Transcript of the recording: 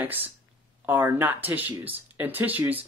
Are not tissues, and tissues